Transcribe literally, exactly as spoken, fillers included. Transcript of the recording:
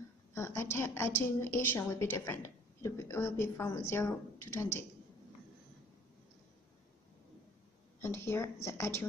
Uh, attenuation will be different. It will be from zero to twenty. And here the attenuation.